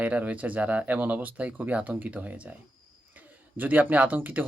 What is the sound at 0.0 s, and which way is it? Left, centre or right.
Speech, right.